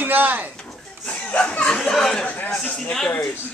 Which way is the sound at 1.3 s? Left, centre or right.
Left.